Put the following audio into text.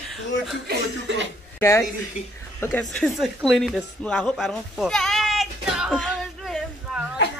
Guys, look at sister cleaning the snow. I hope I don't fall.